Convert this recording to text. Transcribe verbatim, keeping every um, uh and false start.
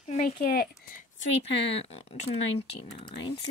Make it three pound ninety-nine.